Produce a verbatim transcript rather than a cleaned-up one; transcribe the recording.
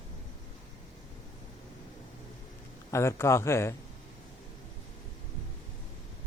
அதற்காக.